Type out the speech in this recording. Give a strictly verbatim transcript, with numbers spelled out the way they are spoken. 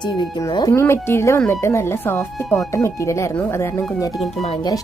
ചെയ്തിരിക്കുന്നത്. പിന്നെ ഈ മെറ്റീരിയൽ വന്നിട്ട് നല്ല soft cotton material ആയിരുന്നു. അത് കാരണം കുഞ്ഞാറ്റിക്ക് എനിക്ക് ഭയങ്കര.